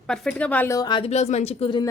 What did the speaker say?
పర్ఫెక్ట్గా వాళ్ళు ఆది బ్లౌజ్ మంచి కుదిరింది.